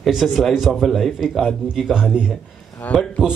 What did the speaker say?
It's a slice of a life, एक आदमी की कहानी है, बट।